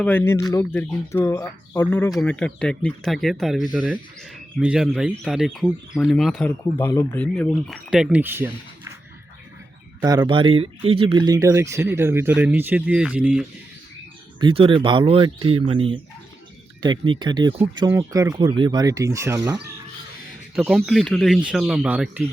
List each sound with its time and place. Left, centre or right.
0.0 s speech: centre
10.0 s speech: centre
14.3 s speech: centre
20.6 s speech: centre